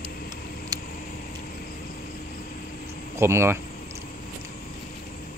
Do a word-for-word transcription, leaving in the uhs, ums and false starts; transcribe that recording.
ขมกันไหม